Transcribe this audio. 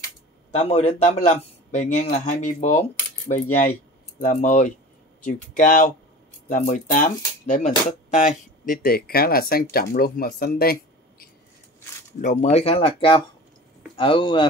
80 đến 85, bề ngang là 24, bề dày là 10, chiều cao là 18. Để mình xách tay đi tiệc khá là sang trọng luôn, màu xanh đen, độ mới khá là cao. Ở.